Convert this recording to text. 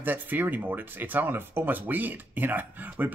That fear anymore. It's kind of almost weird, you know, when